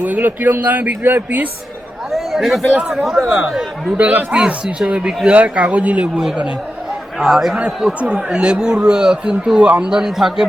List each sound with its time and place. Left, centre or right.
0.0 s speech: right
2.1 s speech: centre
3.9 s speech: right
7.2 s a man's voice: centre